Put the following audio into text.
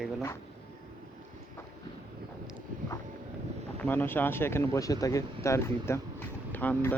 এগুলো। মানুষ আসে, এখানে বসে থাকে চারিদিকটা ঠান্ডা।